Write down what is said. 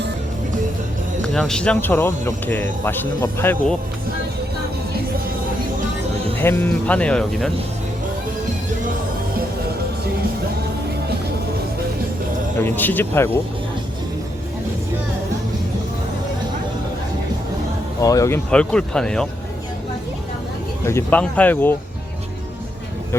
그냥 시장처럼 이렇게 맛있는 거 팔고, 여긴 햄 파네요. 여긴 치즈 팔고, 여긴 벌꿀 파네요. 여긴 빵 팔고.